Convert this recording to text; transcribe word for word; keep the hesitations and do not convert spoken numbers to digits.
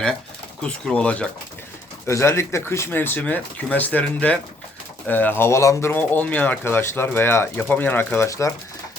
Kuskuru olacak. Özellikle kış mevsimi kümeslerinde e, havalandırma olmayan arkadaşlar veya yapamayan arkadaşlar.